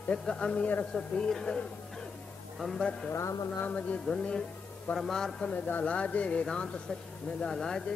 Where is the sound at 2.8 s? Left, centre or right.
Centre.